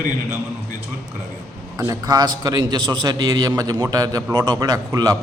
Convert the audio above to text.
અને ડામરનો પેચવર્ક કરાવી આપવામાં આવશે. અને ખાસ કરીને જે સોસાયટી એરિયામાં જે મોટા જે પ્લોટો પડ્યા ખુલ્લા.